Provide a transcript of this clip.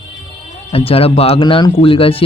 আর যারা বাগনান, কুলগাছি।